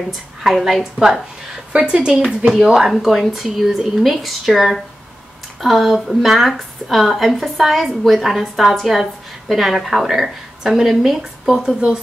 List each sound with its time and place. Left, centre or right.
0.4 s a woman's voice: centre
1.9 s a woman's voice: centre